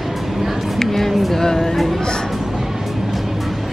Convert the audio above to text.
Ayan guys.